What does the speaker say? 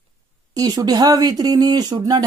ఈ should have V3ని should not.